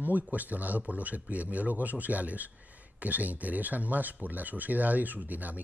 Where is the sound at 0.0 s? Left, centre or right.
Right.